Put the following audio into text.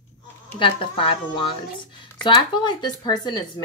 You got the Five of Wands. So I feel like this person is